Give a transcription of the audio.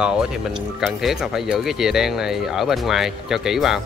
Đồ thì mình cần thiết là phải giữ cái chìa đen này ở bên ngoài cho kỹ vào.